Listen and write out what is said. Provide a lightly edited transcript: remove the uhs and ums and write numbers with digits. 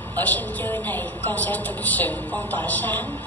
Ở sân chơi này con sẽ thực sự con tỏa sáng.